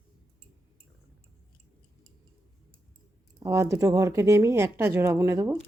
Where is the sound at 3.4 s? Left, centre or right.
Centre.